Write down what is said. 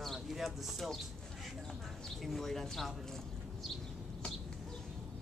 You'd have the silt accumulate on top of it.